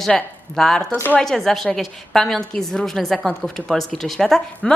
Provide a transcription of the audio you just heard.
Że warto, słuchajcie, zawsze jakieś pamiątki z różnych zakątków, czy Polski, czy świata.